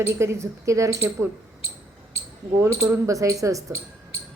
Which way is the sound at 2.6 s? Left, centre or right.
Right.